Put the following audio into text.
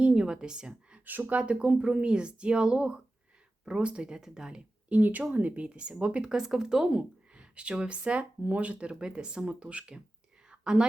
Змінюватися, шукати компроміс, діалог. Просто йдете далі. І нічого не бійтеся, бо підказка в тому, що ви все можете робити самотужки. А